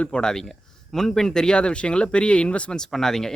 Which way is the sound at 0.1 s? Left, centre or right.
Left.